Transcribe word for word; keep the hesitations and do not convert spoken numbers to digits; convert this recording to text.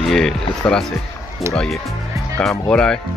ये इस तरह से पूरा ये काम हो रहा है।